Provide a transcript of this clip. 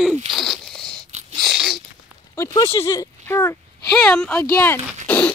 It pushes him again.